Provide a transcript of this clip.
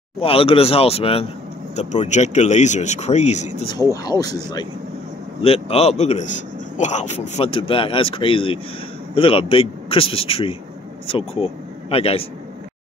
Wow, look at this house, man. The projector laser is crazy. This whole house is like lit up. Look at this. Wow, from front to back. That's crazy. It's like a big Christmas tree. It's so cool. All right, guys.